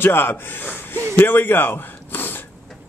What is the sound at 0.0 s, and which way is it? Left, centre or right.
Speech, left.